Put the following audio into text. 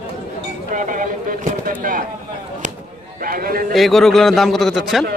এই গরুগুলোর দাম কত চাচ্ছেন?